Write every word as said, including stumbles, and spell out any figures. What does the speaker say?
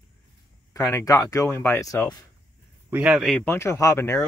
Kind of got going by itself. We have a bunch of habanero.